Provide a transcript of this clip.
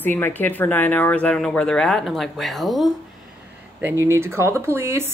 Seen my kid for 9 hours, I don't know where they're at. And I'm like, well, then you need to call the police.